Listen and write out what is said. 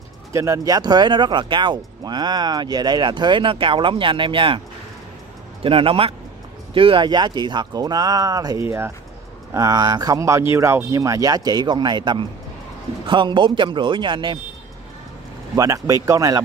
Cho nên giá thuế nó rất là cao. Về đây là thuế nó cao lắm nha anh em nha. Cho nên nó mắc. Chứ giá trị thật của nó thì không bao nhiêu đâu. Nhưng mà giá trị con này tầm hơn 450 nha anh em. Và đặc biệt con này là.